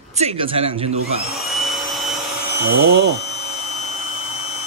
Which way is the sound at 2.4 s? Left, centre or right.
Right.